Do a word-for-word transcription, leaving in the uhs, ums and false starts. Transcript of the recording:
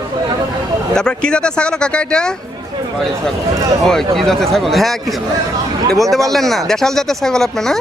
তারপর কি জাতের ছাগল কাকা এটা? ওই কি জাতের ছাগল? হ্যাঁ, কি- এটা বলতে পারলেন না। দেশাল জাতের ছাগল আপনার না?